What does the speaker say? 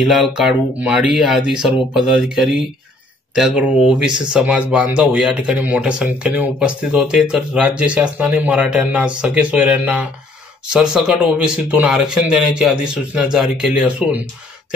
हिलाल काडू माडी आदी सर्व पदाधिकारी, त्याचबरोबर ओबीसी समाज बांधव या ठिकाणी मोठ्या संख्येने उपस्थित होते. तर राज्य शासनाने मराठ्यांना सगळे सोयऱ्यांना सरसकट ओबीसीतून आरक्षण देण्याची अधिसूचना जारी केली असून.